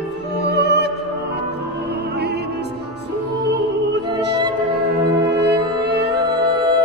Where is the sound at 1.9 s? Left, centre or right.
Right.